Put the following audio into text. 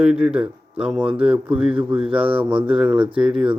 விட்டுட்டு நம்ம வந்து புதிது புதிதாக மந்திரங்களை தேடி வந்து.